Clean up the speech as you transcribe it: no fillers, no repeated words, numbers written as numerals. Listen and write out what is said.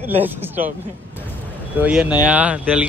Let's talk. तो ये नया दिल्ली।